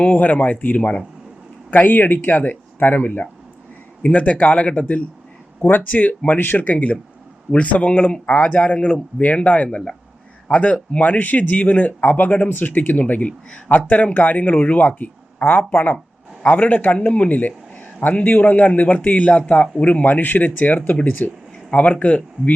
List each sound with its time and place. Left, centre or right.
0.0 s a man's voice: left
1.7 s a man's voice: left
4.2 s speech: left
5.9 s a man's voice: left
6.6 s a man's voice: left
7.9 s speech: left
11.2 s speech: left
12.0 s a man's voice: left
20.1 s a man's voice: left
21.7 s speech: left